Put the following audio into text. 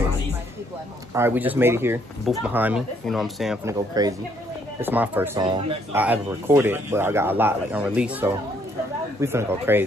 All right, we just made it here. Booth behind me. You know what I'm saying? I'm finna go crazy. It's my first song I ever recorded, but I got a lot like unreleased, so we finna go crazy.